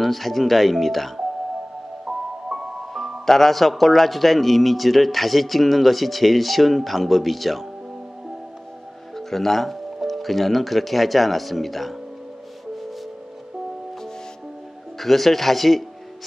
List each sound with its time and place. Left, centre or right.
0.0 s speech: centre
2.0 s music: centre
3.3 s speech: centre
9.1 s speech: centre
15.0 s speech: centre